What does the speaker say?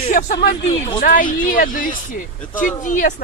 Автомобиль, наедущий. Чудесно.